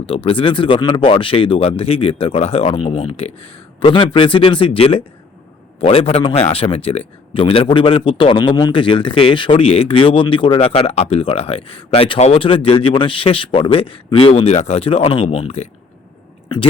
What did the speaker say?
প্রেসিডেন্সির ঘটনার পর সেই দোকান থেকেই গ্রেপ্তার করা হয় অনঙ্গমোহনকে। প্রথমে প্রেসিডেন্সির জেলে, পরে পাঠানো হয় আসামের জেলে। জমিদার পরিবারের পুত্র অনঙ্গমোহনকে জেল থেকে সরিয়ে গৃহবন্দী করে রাখার আপিল করা হয়। প্রায় 6 বছরের জেল জীবনের শেষ পর্বে গৃহবন্দী রাখা হয়েছিল অনঙ্গমোহনকে।